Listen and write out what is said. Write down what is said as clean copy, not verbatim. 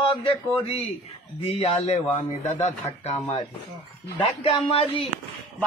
যে করি, দিয়ালে আমি দাদা ধাক্কা মারি, ধাক্কা মারি।